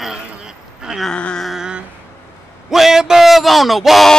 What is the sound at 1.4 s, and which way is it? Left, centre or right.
Speech, centre.